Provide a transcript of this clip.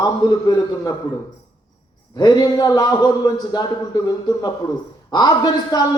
బాంబులు పేలుతున్నప్పుడు, ధైర్యంగా లాహోర్లోంచి దాటుకుంటూ వెళ్తున్నప్పుడు, ఆఫ్ఘనిస్తాన్లో.